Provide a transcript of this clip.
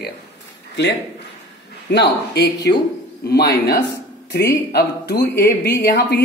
Clear? Now a cube minus 3, अब 2ab यहाँ पे।